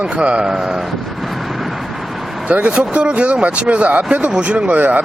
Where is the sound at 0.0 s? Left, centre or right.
Right.